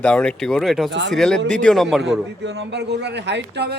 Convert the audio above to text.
দারুণ একটি গরু, এটা হচ্ছে সিরিয়ালের দ্বিতীয় নম্বর গরু। দ্বিতীয় নম্বর গরু, আর হাইটটা হবে।